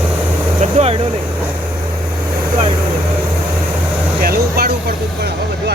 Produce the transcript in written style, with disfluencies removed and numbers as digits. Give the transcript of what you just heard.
બધું હાઇડ્રોલિક, બધું હાઇડ્રોલિક. પહેલું ઉપાડવું પડતું, પણ હવે બધું.